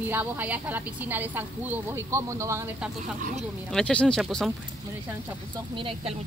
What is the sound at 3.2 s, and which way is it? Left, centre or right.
Speech, right.